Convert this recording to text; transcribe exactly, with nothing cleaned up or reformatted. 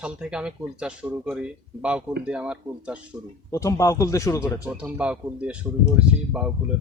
সাল থেকে আমি কুল চাষ শুরু করি। বাউকুল দিয়ে আমার কুল চাষ শুরু। প্রথম বাউকুল দিয়ে শুরু করেছে। প্রথম বাউকুল দিয়ে শুরু করেছি। বাউকুলের।